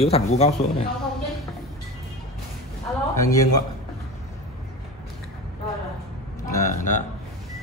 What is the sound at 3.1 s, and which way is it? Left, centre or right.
Speech, centre.